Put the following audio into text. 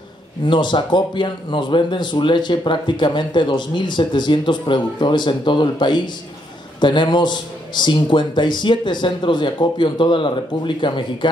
Nos acopian, nos venden su leche prácticamente 2.700 productores en todo el país. Tenemos 57 centros de acopio en toda la República Mexicana.